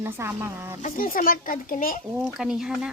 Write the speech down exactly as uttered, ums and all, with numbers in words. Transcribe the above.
Nasama nga. Asin samad kad kini? Oo, kaniha na.